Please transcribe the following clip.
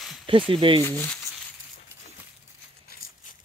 Pissy baby.